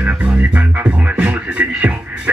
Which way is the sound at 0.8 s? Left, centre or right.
Right.